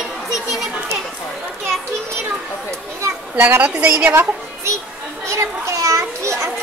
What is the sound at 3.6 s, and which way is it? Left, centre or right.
Speech, right.